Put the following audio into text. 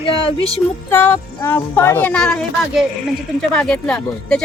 विषमुक्त फळ येणार आहे बागे, म्हणजे तुमच्या बागेतलं. त्याच्या.